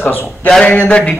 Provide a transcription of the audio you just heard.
કરશું ત્યારે એની અંદર.